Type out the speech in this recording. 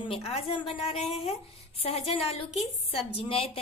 में आज हम बना रहे हैं सहजन आलू की सब्जी नए।